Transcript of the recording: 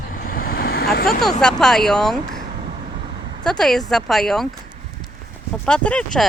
A co to za pająk? Co to jest za pająk? To Patryczek.